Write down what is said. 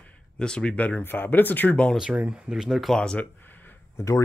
This will be bedroom 5, but it's a true bonus room. There's no closet. The door